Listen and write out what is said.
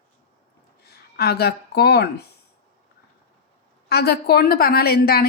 അകക്കോൺ. അകക്കോൺ എന്ന് പറഞ്ഞാൽ എന്താണ്?